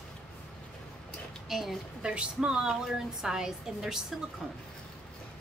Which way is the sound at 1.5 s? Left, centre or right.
Centre.